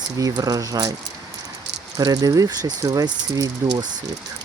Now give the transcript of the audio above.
Свій врожай, передивившись увесь свій досвід.